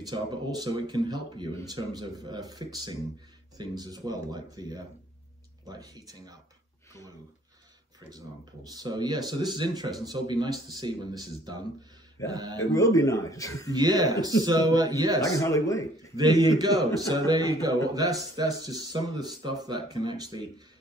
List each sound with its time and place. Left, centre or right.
0.0 s speech: centre
8.7 s speech: centre
12.7 s speech: centre
13.7 s speech: centre
15.2 s speech: centre
16.2 s speech: centre